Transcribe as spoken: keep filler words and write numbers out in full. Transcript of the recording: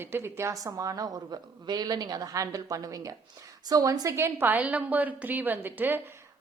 வித்தியாசமான ஒரு வேல நீங்கள் அதை ஹேண்டில் பண்ணுவீங்க. So once again, pile number three வந்துட்டு.